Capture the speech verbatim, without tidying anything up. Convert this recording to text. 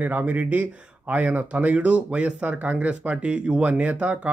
రామిరెడ్డి, ఆయన తనయుడు వైఎస్ఆర్ కాంగ్రెస్ పార్టీ యువ నేత.